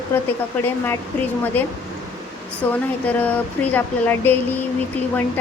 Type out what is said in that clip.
प्रत्येकाकडे मॅट फ्रीजमध्ये. सो नाहीतर फ्रीज आपल्याला daily, weekly one.